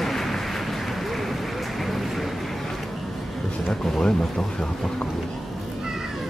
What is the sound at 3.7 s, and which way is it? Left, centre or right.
Speech, left.